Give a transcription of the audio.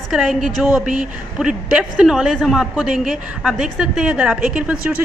कराएंगे, जो अभी पूरी डेप्थ नॉलेज हम आपको देंगे। आप देख सकते हैं, अगर आप एक इंस्टीट्यूट से।